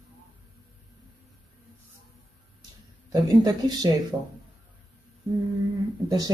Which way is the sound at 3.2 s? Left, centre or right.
Centre.